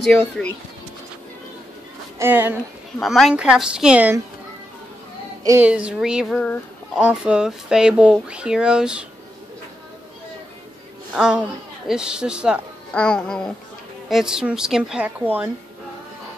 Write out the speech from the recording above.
03. And my Minecraft skin is Reaver off of Fable Heroes. It's just that, I don't know. It's from Skin Pack 1.